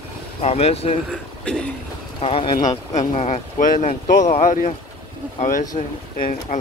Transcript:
A veces en la escuela, en toda área, a veces a